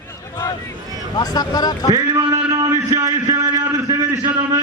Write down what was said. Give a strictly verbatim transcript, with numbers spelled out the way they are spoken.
Pehlivanların abisi, hayırsever, yardımsever iş adamı.